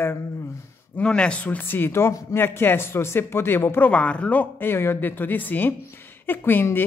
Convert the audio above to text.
Non è sul sito, mi ha chiesto se potevo provarlo e io gli ho detto di sì, e quindi.